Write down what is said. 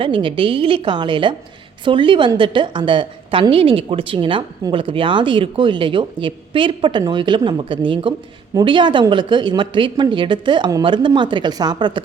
நீங்கள் டெய்லி காலையில் சொல்லி வந்துட்டு அந்த தண்ணியை நீங்கள் குடிச்சிங்கன்னா உங்களுக்கு வியாதி இருக்கோ இல்லையோ எப்பேற்பட்ட நோய்களும் நமக்கு நீங்கும். முடியாதவங்களுக்கு இது மாதிரி ட்ரீட்மெண்ட் எடுத்து அவங்க மருந்து மாத்திரைகள் சாப்பிட்றதுக்கு.